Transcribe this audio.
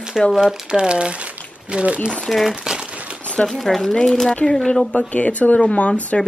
Fill up the little Easter stuff for Layla. Get her little bucket. It's a little monster.